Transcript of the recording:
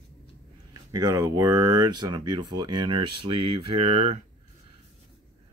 We got all the words on a beautiful inner sleeve here.